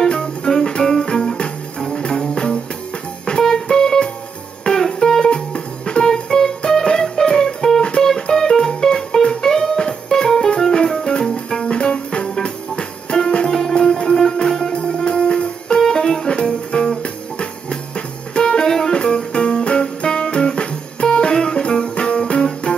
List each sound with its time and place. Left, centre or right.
0.0 s music: centre
5.3 s music: left
13.5 s music: centre
18.4 s music: centre